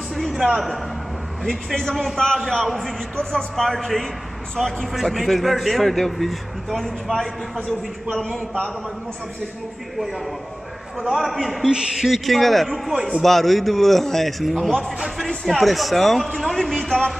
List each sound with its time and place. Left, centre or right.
0.1 s a man's voice: centre
2.6 s a man's voice: centre
9.9 s a man's voice: centre
11.7 s a man's voice: centre
12.1 s a man's voice: centre
12.9 s a man's voice: centre
13.2 s a man's voice: centre